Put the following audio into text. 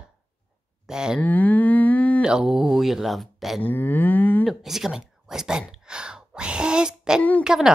Ben. Oh, you love Ben. Is he coming? Where's Ben? Where's Ben Kavanagh?